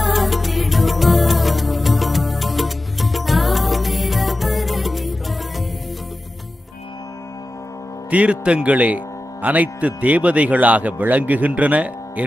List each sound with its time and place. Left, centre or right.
0.0 s music: centre
8.1 s speech: centre